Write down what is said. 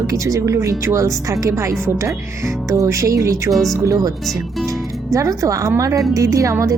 কিছু যেগুলো রিচুয়ালস থাকে ভাইফোঁটার, তো সেই রিচুয়ালসগুলো হচ্ছে। জানো তো, আমার আর দিদির আমাদের।